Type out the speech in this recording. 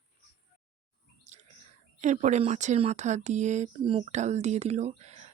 এরপরে মাছের মাথা দিয়ে মুগ ডাল দিয়ে দিল।